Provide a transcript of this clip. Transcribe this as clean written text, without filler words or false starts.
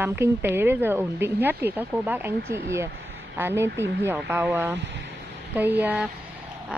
Làm kinh tế bây giờ ổn định nhất thì các cô bác anh chị nên tìm hiểu vào cây.